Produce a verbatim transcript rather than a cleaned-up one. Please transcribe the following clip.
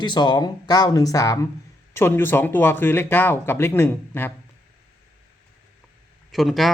ที่ สอง เก้า หนึ่ง สาม ชนอยู่ สอง ตัวคือเลข เก้า กับเลข หนึ่ง นะครับ ชน